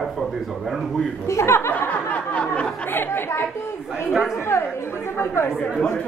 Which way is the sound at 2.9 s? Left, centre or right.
Left.